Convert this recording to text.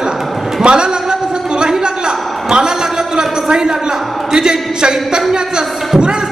मला लागला तसा तुलाही लागला, मला लागला तुला तसाही लागला. ते जे चैतन्याचं स्फुरण.